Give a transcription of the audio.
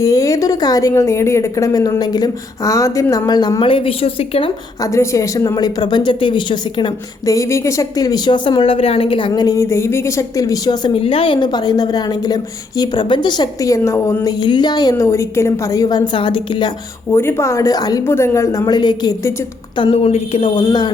ഏതൊരു കാര്യങ്ങൾ നേടിയെടുക്കണമെന്നുണ്ടെങ്കിലും ആദ്യം നമ്മൾ നമ്മളെ വിശ്വസിക്കണം, അതിനുശേഷം നമ്മൾ ഈ പ്രപഞ്ചത്തെ വിശ്വസിക്കണം. ദൈവിക ശക്തിയിൽ വിശ്വാസമുള്ളവരാണെങ്കിൽ അങ്ങനെ, ഇനി ദൈവിക ശക്തിയിൽ വിശ്വാസമില്ല എന്ന് പറയുന്നവരാണെങ്കിലും ഈ പ്രപഞ്ചശക്തി എന്ന ഒന്ന് ഇല്ല എന്ന് ഒരിക്കലും പറയുവാൻ സാധിക്കില്ല. ഒരുപാട് അത്ഭുതങ്ങൾ നമ്മളിലേക്ക് എത്തിച്ചു തന്നുകൊണ്ടിരിക്കുന്ന ഒന്നാണ്.